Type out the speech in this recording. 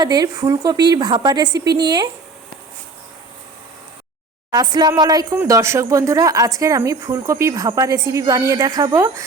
ফুলকপির ভাপা রেসিপি নিয়ে। আসসালামু আলাইকুম দর্শক বন্ধুরা, আজকের আমি ফুলকপি ভাপা রেসিপি বানিয়ে দেখাবো।